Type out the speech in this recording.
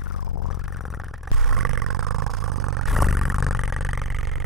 (no speech)